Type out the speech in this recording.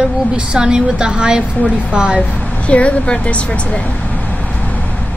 Will be sunny with a high of 45. Here are the birthdays for today.